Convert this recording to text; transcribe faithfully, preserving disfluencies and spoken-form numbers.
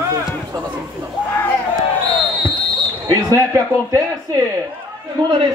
Está na semifinal. É. Snap acontece. Segunda.